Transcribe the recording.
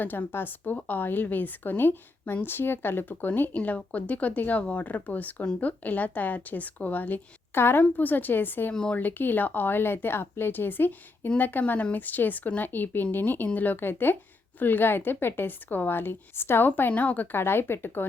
కొంచెం పసుపు, ఆయిల్ వేసుకొని మంచిగా కలుపుకొని ఇలా కొద్ది కొద్దిగా వాటర్ పోసుకుంటూ ఇలా తయారు చేసుకోవాలి. కారం పూస చేసే మోల్డ్కి ఇలా ఆయిల్ అయితే అప్లై చేసి ఇందాక మనం మిక్స్ చేసుకున్న ఈ పిండిని ఇందులోకి అయితే ఫుల్గా అయితే పెట్టేసుకోవాలి. స్టవ్ పైన ఒక కడాయి పెట్టుకొని.